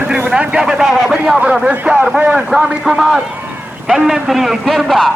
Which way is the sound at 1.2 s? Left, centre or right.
Centre.